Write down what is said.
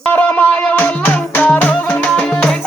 మాయ ఒళ్ళంతా రోగమాయ.